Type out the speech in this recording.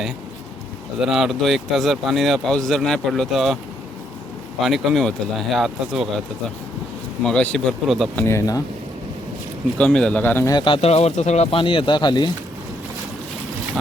आहे. जर अर्धो एक तास जर पाणी पाऊस जर नाही पडलो तर पाणी कमी होतं. हे आताच बघा, आता मगाशी भरपूर होता पाणी आहे ना, पण कमी झालं, कारण ह्या कातळावरचं सगळं पाणी येतं खाली.